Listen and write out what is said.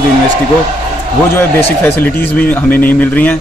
University को, वो जो है बेसिक फैसिलिटीज़ भी हमें नहीं मिल रही हैं।